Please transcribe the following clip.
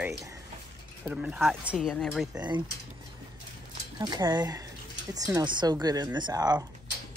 Put them in hot tea and everything. Okay. It smells so good in this aisle.